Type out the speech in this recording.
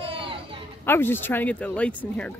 I was just trying to get the lights in here.